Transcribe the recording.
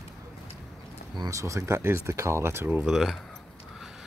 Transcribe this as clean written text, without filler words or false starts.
So I think that is the Carletta over there.